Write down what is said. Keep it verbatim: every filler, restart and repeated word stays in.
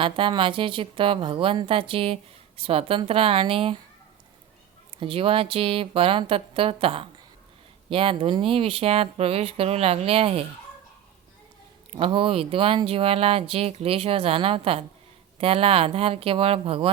आता माझे चित्त भगवंताची स्वातंत्र्य आणि जीवाची परतंत्रता या दोन्ही विषयात प्रवेश करू लागले आहे. अहो विद्वान, जीवाला जे क्लेश जाणवतात त्याला आधार केवळ भगवंत.